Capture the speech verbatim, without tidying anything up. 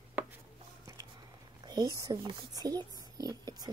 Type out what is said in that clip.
Okay, so you can see it's, it's a